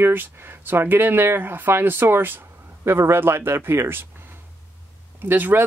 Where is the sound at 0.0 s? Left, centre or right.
Right.